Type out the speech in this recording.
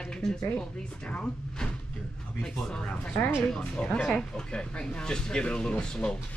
Just pull these down. Here, I'll be floating around. All right. Okay. Okay. Right now. Just to give it a little slope.